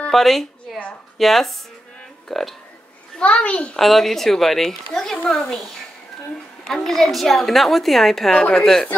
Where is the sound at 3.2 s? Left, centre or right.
Left.